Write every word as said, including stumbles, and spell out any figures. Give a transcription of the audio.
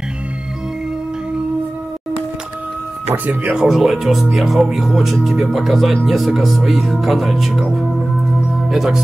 Максим Вехов желает тебе успехов и хочет тебе показать несколько своих канальчиков. Это,